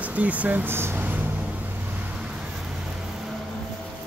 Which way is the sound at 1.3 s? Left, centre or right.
Centre.